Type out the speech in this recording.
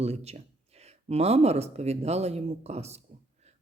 Обличчя. Мама розповідала йому казку.